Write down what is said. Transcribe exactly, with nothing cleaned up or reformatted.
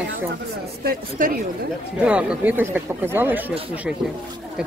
Все. Старье, да? Да, как мне тоже так показалось, что, слушайте,